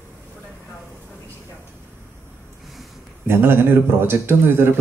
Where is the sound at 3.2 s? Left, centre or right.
Right.